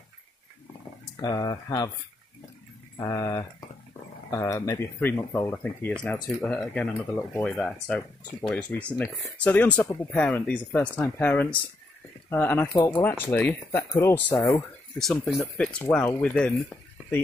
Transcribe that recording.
have maybe a 3-month-old, I think he is now, again, another little boy there. So two boys recently. So the Unstoppable Parent, these are first-time parents. And I thought, well, actually, that could also be something that fits well within the